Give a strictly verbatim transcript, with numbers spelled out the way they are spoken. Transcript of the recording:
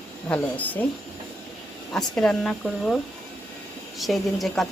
ভালো আছি। আজকে রান্না করব সেই দিন যে কাঁচা।